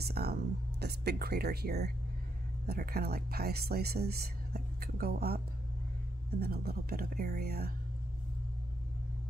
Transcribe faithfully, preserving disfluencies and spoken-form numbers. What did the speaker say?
Um, this big crater here that are kind of like pie slices that could go up, and then a little bit of area.